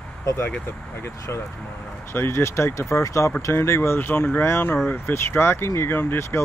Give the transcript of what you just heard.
Hopefully I get to show that tomorrow night. So you just take the first opportunity, whether it's on the ground or if it's striking, you're going to just go.